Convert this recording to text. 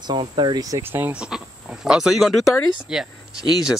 On 30 16s. Oh, so you gonna do 30s? Yeah. Jesus.